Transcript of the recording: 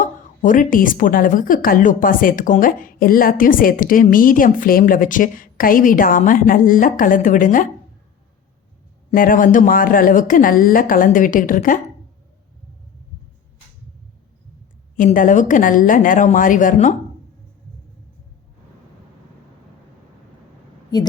1 teaspoon அளவுக்கு கல் உப்பாக சேர்த்துக்கோங்க. எல்லாத்தையும் சேர்த்துட்டு மீடியம் ஃப்ளேமில் வச்சு கைவிடாமல் நல்லா கலந்து விடுங்க. நிறம் வந்து மாறுற அளவுக்கு நல்லா கலந்து விட்டுக்கிட்டு இருக்கேன். இந்த அளவுக்கு நல்லா நிறம் மாறி வரணும். இது.